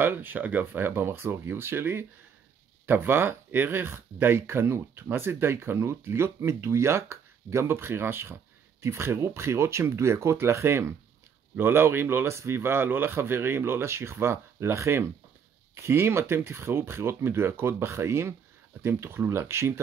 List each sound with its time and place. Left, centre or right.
0.0 s speech: right